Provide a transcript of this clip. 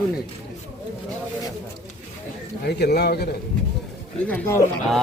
Ai ken lau ke de.